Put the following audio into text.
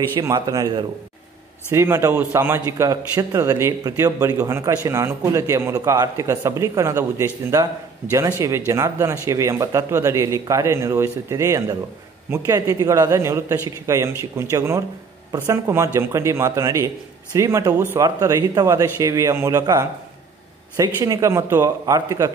ವಹಿಸಿ ಮಾತನಾಡಿದರು. ಶ್ರೀಮಠವು ಸಾಮಾಜಿಕ ಕ್ಷೇತ್ರದಲ್ಲಿ ಪ್ರತಿಯೊಬ್ಬರಿಗೂ ಹಣಕಾಸಿನ ಅನುಕೂಲತೆಯ ಮೂಲಕ ಆರ್ಥಿಕ ಸಬಲೀಕರಣದ ಉದ್ದೇಶದಿಂದ ಜನಸೇವೆ ಜನಾರ್ದನ ಸೇವೆ ಎಂಬ ತತ್ವದಡಿಯಲ್ಲಿ ಕಾರ್ಯನಿರ್ವಹಿಸುತ್ತಿದೆ ಎಂದರು. ಮುಖ್ಯ ಅತಿಥಿಗಳಾದ ನಿವೃತ್ತ ಶಿಕ್ಷಕ MC Kunchaganur, Prasannakumar Jamkhandi ಮಾತನಾಡಿ, ಶ್ರೀಮಠವು ಸ್ವಾರ್ಥರಹಿತವಾದ ಸೇವೆಯ ಮೂಲಕ ಶೈಕ್ಷಣಿಕ ಮತ್ತು ಆರ್ಥಿಕ.